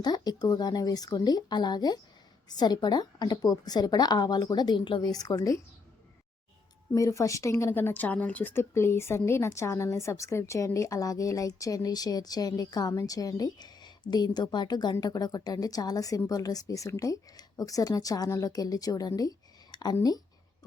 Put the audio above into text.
ఎక్కువగానే వేసుకోండి. అలాగే సరిపడా అంటే పోపుకు సరిపడా ఆవాలు కూడా దీంట్లో వేసుకోండి. మీరు ఫస్ట్ టైం కనుక నా ఛానల్ చూస్తే ప్లీజ్ అండి, నా ఛానల్ని సబ్స్క్రైబ్ చేయండి. అలాగే లైక్ చేయండి, షేర్ చేయండి, కామెంట్ చేయండి. దీంతో పాటు గంట కూడా కొట్టండి. చాలా సింపుల్ రెసిపీస్ ఉంటాయి. ఒకసారి నా ఛానల్లోకి వెళ్ళి చూడండి. అన్నీ.